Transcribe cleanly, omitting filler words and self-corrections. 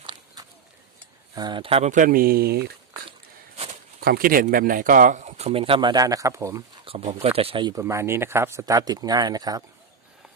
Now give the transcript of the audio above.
ถ้าเพื่อนๆมี ความคิดเห็นแบบไหนก็คอมเมนต์เข้ามาได้นะครับผมของผมก็จะใช้อยู่ประมาณนี้นะครับ สตาร์ทติดง่ายนะครับ